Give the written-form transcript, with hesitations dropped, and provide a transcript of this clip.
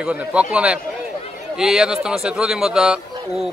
Godine poklone i jednostavno se trudimo da u